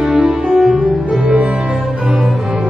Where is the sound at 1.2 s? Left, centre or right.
Right.